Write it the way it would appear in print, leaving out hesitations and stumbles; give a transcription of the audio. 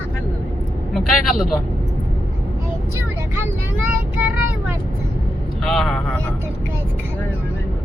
खाल्लं नाही. मग काय खाल्लं तू? चिवडा खाल्ला नाही का रविवारचा? हा हा हा हा. तर काहीच खाल्लं. रविवार.